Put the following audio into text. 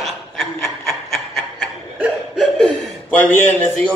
Pues bien, les sigo.